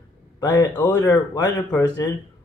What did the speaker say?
By an older, wiser person.